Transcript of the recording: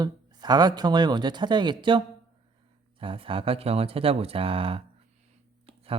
사각형을 먼저 찾아야겠죠? 자, 사각형을 찾아보자.